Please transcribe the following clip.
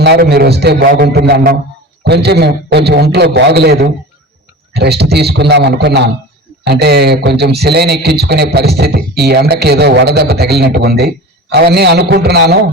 ఉన్నారు, మీరు వస్తే బాగుంటుంది అన్నాం. కొంచెం కొంచెం ఒంట్లో బాగలేదు, రెస్ట్ తీసుకుందాం అనుకున్నాను. అంటే కొంచెం సెలైన్ ఎక్కించుకునే పరిస్థితి, ఈ ఎండకి ఏదో వడదెబ్బ తగిలినట్టుగా ఉంది, అవన్నీ అనుకుంటున్నాను.